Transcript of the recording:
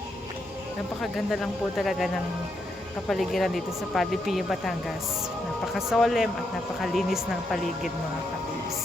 Napakaganda lang po talaga ng kapaligiran dito sa Padre Pio, Batangas. Napaka-solemn at napakalinis ng paligid, mga kabibs.